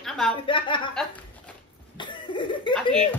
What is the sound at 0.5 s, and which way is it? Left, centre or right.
Speech, centre.